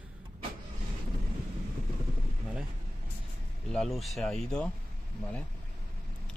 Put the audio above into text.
¿Vale? La luz se ha ido, ¿vale?